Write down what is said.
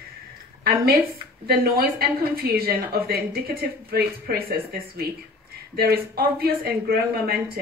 Amidst the noise and confusion of the indicative vote process this week, there is obvious and growing momentum.